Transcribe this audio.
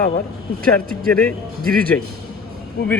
var. Bu kertik yere girecek. Bu bir.